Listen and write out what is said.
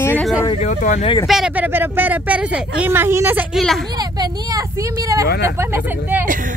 Sí, claro, y quedó toda negra. Espere, espere, espere, espere, espérese. Imagínese. Y la... Mire, venía así, mire, después me senté.